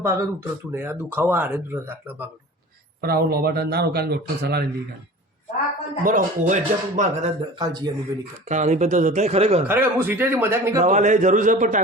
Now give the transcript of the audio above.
ભાગ જ ઉતરતું નહીં. આ દુખાવો આરે જ રહે આટલા ભાગનો. પણ આવું લોબા ટાઈમ ના રોકાણ, ડૉક્ટર સલાહ લીધી કાલે. બરોબર, ઓવે એટલે તો માં કદાચ કાલ જઈએ અનુભાઈ નીકળ. કારણ આની પર તો જતા ખરેખર. ખરેખર હું સીધેથી મજાક નહીં કરતો. દવા લેવી જરૂર છે પણ.